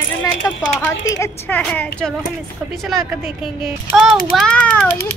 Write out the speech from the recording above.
Spiderman तो बहुत ही अच्छा है, चलो हम इसको भी चला कर देखेंगे। ओह वाह, ये।